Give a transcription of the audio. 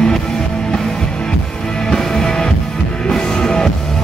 (no speech)